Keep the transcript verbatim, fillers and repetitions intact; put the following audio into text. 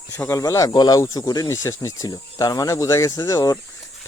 সকালবেলা গলা উঁচু করে নিঃশ্বাস নিচ্ছিল, তার মানে বোঝা গেছে যে ওর।